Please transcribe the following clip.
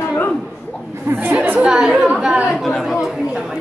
Där.